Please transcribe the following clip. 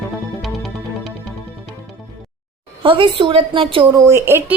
હવે સુરતના ચોરોએ એટલી